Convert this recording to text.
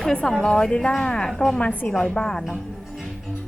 คือ 200ลิราก็ประมาณ 400 บาทเนาะ